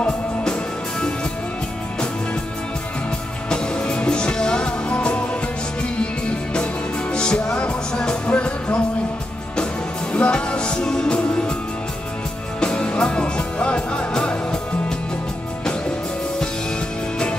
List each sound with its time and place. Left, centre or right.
3.4 s music: centre
10.1 s music: left
12.5 s music: centre